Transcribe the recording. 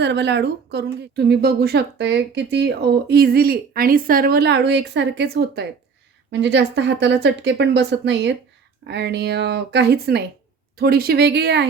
सर्व लाडू करून घे. तुम्ही बघू शकताय किती इझिली आणि सर्व लाडू एकसारखेच होत आहेत, म्हणजे जास्त हाताला चटके पण बसत नाही आहेत आणि काहीच नाही. थोडीशी वेगळी आहे.